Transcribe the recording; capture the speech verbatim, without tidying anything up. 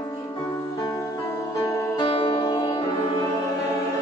(no speech)